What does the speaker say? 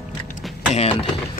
And